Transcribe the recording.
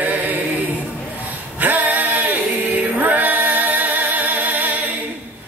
Hey, rain.